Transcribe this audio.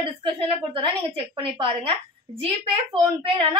டிஸ்கிரிப்ஷன்ல கொடுத்தா நீங்க செக் பண்ணி பாருங்க. ஜிபே, போன்பே இல்லைன்னா.